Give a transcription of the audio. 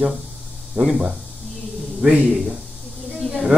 여긴 뭐야? 왜 2A야?